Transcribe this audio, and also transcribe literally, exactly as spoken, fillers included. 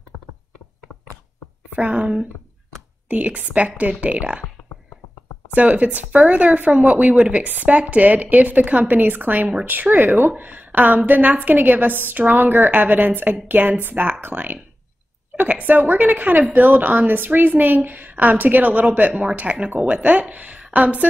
from the expected data. So if it's further from what we would have expected if the company's claim were true, um, then that's gonna give us stronger evidence against that claim. Okay, so we're gonna kind of build on this reasoning um, to get a little bit more technical with it. Um, so